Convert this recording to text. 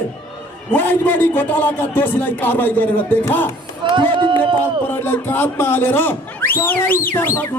White बडी घोटालाका दोषीलाई कारवाही गरेर देखा। त्यो दिन नेपाल प्रहरीलाई काँधमा हालेर चारैतर्फ।